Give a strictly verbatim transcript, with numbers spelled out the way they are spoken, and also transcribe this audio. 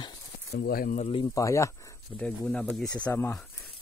Buah yang berlimpah ya, berguna bagi sesama.